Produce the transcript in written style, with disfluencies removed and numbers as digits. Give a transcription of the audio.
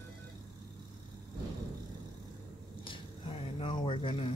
Alright, now we're gonna